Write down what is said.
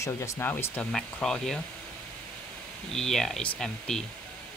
Show just now is the macro here. Yeah, it's empty.